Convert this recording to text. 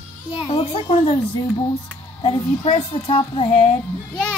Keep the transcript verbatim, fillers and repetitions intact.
Yeah. It looks like one of those Zoobles that if you press the top of the head, Yeah.